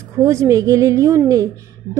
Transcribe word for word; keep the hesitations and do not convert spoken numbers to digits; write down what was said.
खोज में गैलीलियो ने।